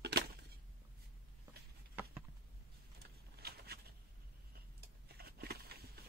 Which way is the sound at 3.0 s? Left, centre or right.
Right.